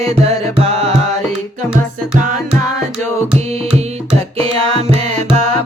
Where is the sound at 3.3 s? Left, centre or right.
Right.